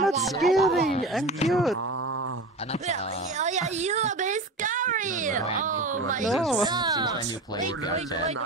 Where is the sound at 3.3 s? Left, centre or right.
Right.